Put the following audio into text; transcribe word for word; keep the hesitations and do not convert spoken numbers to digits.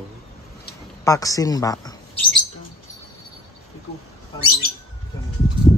Vaksin, Pak. Iku.